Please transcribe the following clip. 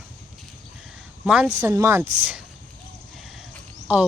Months and months.